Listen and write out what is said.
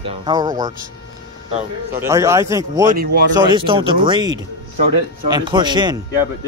However it works. So I think wood, so this don't degrade and push in. Yeah, but.